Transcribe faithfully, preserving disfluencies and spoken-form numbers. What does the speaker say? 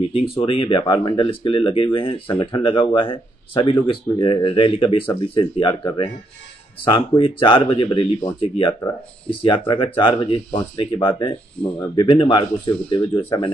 Meetings हो रही हैं, व्यापार मंडल इसके लिए लगे हुए हैं, संगठन लगा हुआ है, सभी लोग इस रैली का बेसब्री से इंतजार कर रहे हैं। शाम को ये चार बजे बरेली पहुंचेगी यात्रा। इस यात्रा का चार बजे पहुंचने के बाद में विभिन्न मार्गों से होते हुए, जो ऐसा मैंने।